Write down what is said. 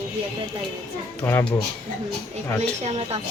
বিয়ে করে তাই হয়েছে। তোমার আব্বু? এখানে এসে আমরা কাজ।